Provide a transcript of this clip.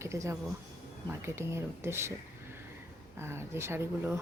মার্কেটে যাব মার্কেটিংয়ের উদ্দেশ্যে। আর যে শাড়িগুলো